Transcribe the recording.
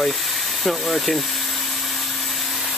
It's not working.